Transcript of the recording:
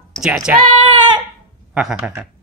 Cha cha.